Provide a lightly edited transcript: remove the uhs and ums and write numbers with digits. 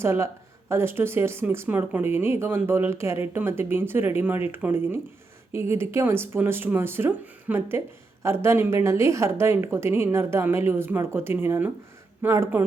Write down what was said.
ಮಸಾಲ ಅದಷ್ಟು ಸೇರಿಸಿ ಮಿಕ್ಸ್ ಮಾಡ್ಕೊಂಡಿದ್ದೀನಿ. ಈಗ ಒಂದು ಬೌಲಲ್ಲಿ ಕ್ಯಾರೆಟು ಮತ್ತು ಬೀನ್ಸು ರೆಡಿ ಮಾಡಿ ಇಟ್ಕೊಂಡಿದ್ದೀನಿ. ಈಗ ಇದಕ್ಕೆ ಒಂದು ಸ್ಪೂನಷ್ಟು ಮೊಸರು ಮತ್ತು ಅರ್ಧ ನಿಂಬೆಹಣ್ಣಲ್ಲಿ ಅರ್ಧ ಹಿಂಡ್ಕೋತೀನಿ, ಇನ್ನರ್ಧ ಆಮೇಲೆ ಯೂಸ್ ಮಾಡ್ಕೋತೀನಿ ನಾನು. ಮಾಡ್ಕೊಂಡು.